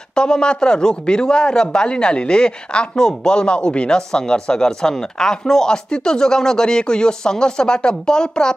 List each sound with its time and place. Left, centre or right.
0.1 s speech: centre